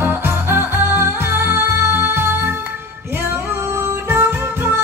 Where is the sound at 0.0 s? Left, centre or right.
Right.